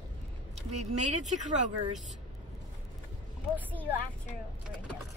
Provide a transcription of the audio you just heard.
We've made it to Kroger's. We'll see you after we're done.